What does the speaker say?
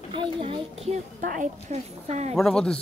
I like it, but I prefer. What about this?